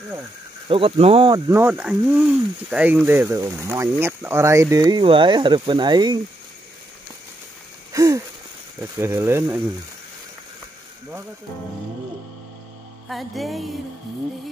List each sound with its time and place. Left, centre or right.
0.7 s speech: right
1.5 s speech: centre
7.9 s wheeze: centre
8.8 s speech: centre
13.1 s music: centre